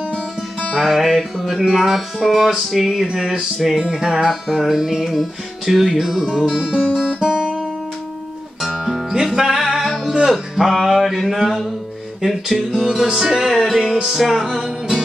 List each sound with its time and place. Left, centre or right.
0.8 s music: centre
7.0 s guitar: centre
8.5 s music: centre
9.8 s music: centre
10.2 s speech: centre
10.7 s music: centre